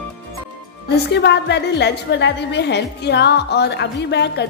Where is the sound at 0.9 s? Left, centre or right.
Left.